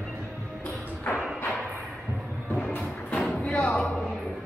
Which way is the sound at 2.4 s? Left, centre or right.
Centre.